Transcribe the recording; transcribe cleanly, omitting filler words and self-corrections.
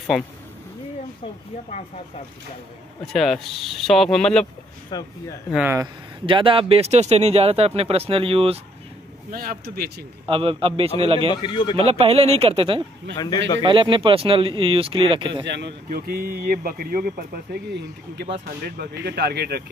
Form. ये हम शौकिया 5-7 साल से चल रहे हैं। अच्छा, शौक में मतलब शौकिया है। हाँ, ज़्यादा आप बेचते उचते नहीं, ज़्यादातर अपने पर्सनल यूज़। नहीं, अब तो बेचेंगे। अब बेचने लगे हैं, मतलब पहले नहीं करते थे, 100 पहले अपने पर्सनल यूज़ के लिए रखे थे। क्योंकि ये बकरियों के पर्पस है कि इनके पास 100 बकरी का टारगेट रखे।